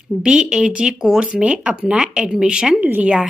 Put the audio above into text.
BAG course में अपना admission लिया।